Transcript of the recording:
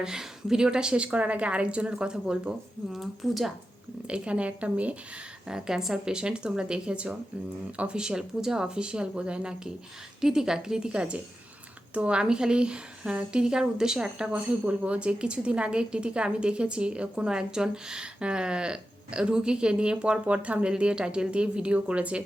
ভিডিওটা শেষ করার আগে আরেকজনের কথা বলবো, পূজা। এখানে একটা মেয়ে ক্যান্সার পেশেন্ট, তোমরা দেখেছো, অফিসিয়াল পূজা অফিসিয়াল বোধহয় নাকি কৃতিকা যে। তো আমি খালি কৃতিকার উদ্দেশ্যে একটা কথাই বলবো যে কিছুদিন আগে কৃতিকা আমি দেখেছি কোনো একজন রুগীকে নিয়ে পরপর থাম্বনেল দিয়ে টাইটেল দিয়ে ভিডিও করেছে।